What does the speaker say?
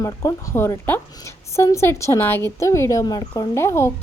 ಮಾಡ್ಕೊಂಡು ಹೊರಟ. ಸನ್ಸೆಟ್ ಚೆನ್ನಾಗಿತ್ತು, ವೀಡಿಯೋ ಮಾಡಿಕೊಂಡೆ. ಹೋಗ್ತಾ.